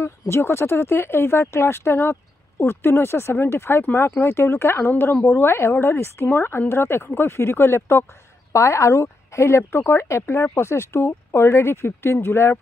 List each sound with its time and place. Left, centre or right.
0.0 s speech: left